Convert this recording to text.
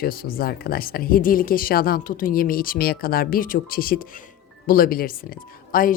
Biliyorsunuz arkadaşlar. Hediyelik eşyadan tutun yeme içmeye kadar birçok çeşit bulabilirsiniz. Ayrıca